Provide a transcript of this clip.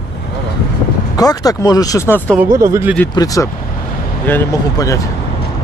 Как так может с 16 года выглядеть прицеп? Я не могу понять.